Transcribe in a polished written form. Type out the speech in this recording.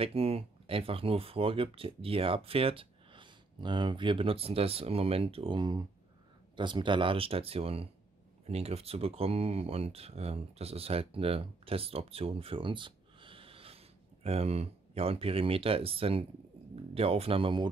Strecken einfach nur vorgibt, die er abfährt. Wir benutzen das im Moment, um das mit der Ladestation in den Griff zu bekommen, und das ist halt eine Testoption für uns. Ja, und Perimeter ist dann der Aufnahmemodus.